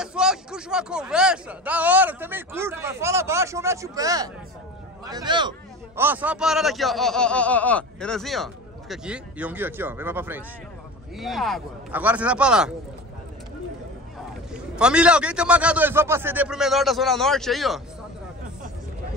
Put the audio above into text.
Pessoal que curte uma conversa, da hora, eu também curto, mas fala baixo ou mete o pé. Entendeu? Ó, só uma parada aqui, ó, ó, ó, ó, ó. Renanzinho, ó. Fica aqui. Yonggi aqui, ó. Vem mais pra frente. Água. Agora você vai pra lá. Família, alguém tem uma H2O pra ceder pro menor da Zona Norte aí, ó?